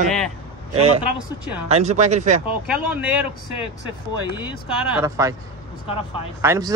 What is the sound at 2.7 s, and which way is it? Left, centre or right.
Speech, centre.